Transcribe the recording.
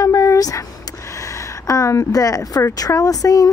Numbers. That for trellising,